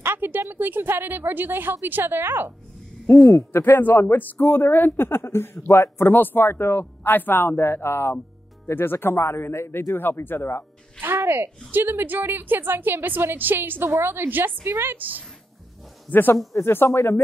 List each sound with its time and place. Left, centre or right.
0.0 s a woman's voice: right
3.1 s speech: left
3.6 s speech: left
11.0 s a woman's voice: right
16.1 s speech: left
16.9 s speech: left